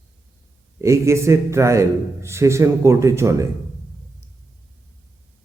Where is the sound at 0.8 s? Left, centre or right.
Centre.